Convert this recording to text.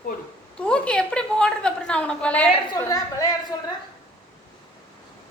போடு. தூக்கி எப்படி போடுறது அப்புறம் நான் உனக்கு விளையாட விளையாட சொல்கிறேன், விளையாட சொல்கிறேன்.